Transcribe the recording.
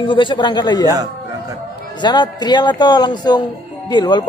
Minggu besok berangkat lagi ya? Ya, berangkat. Di sana trial atau langsung deal? Walaupun